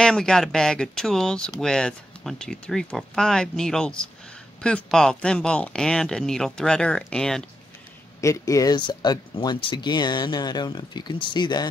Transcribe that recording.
And we got a bag of tools with 1, 2, 3, 4, 5 needles, poof ball thimble, and a needle threader. And it is, once again, I don't know if you can see that.